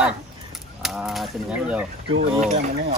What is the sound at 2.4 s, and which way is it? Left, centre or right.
Speech, right.